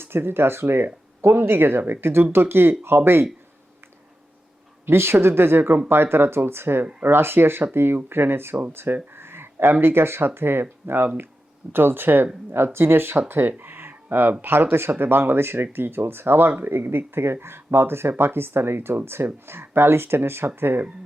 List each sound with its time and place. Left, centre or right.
0.0 s speech: right
4.9 s speech: right
9.1 s a sound: right
9.8 s speech: right
13.5 s a sound: right
14.4 s speech: right